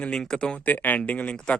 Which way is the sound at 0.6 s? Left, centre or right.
Left.